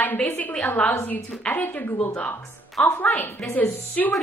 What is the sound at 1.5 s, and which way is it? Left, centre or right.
Speech, left.